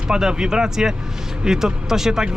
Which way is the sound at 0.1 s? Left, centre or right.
Centre.